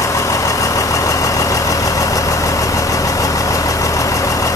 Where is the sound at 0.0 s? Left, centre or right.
Left.